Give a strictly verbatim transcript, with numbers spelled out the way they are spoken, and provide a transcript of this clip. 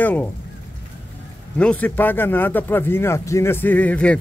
Não se paga nada para vir aqui nesse evento.